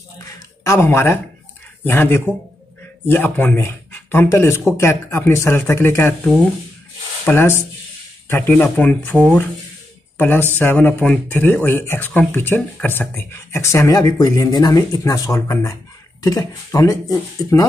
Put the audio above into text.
अब हमारा यहाँ देखो ये अपॉन में है, तो हम पहले इसको क्या अपनी सरलता के लिए क्या 2 + 13/4 + 7/3 और ये एक्स को हम पीछे कर सकते हैं। एक्स से हमें अभी कोई लेन देना, हमें इतना सॉल्व करना है, ठीक है। तो हमने इतना।